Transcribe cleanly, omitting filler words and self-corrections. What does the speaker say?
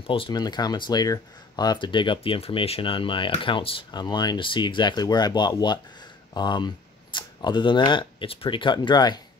Post them in the comments later. I'll have to dig up the information on my accounts online to see exactly where I bought what. Other than that, it's pretty cut and dry.